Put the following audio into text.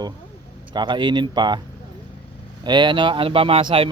Kakainin pa. Eh ano ba masasabi mo?